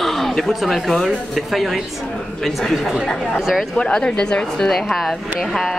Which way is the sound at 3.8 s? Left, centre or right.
Centre.